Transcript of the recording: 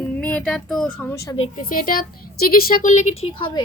মেয়েটার তো সমস্যা দেখতেছি, এটা চিকিৎসা করলে কি ঠিক হবে?